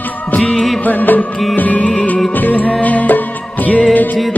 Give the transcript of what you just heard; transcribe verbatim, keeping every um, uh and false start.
जीवन की रीत है ये।